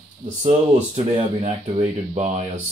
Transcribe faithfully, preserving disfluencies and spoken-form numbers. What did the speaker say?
The servos today have been activated by a